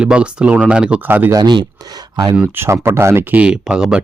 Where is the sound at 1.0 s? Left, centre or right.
Right.